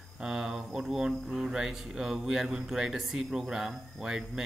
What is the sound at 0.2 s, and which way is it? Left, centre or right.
Speech, centre.